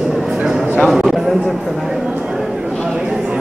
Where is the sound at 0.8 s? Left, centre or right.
Centre.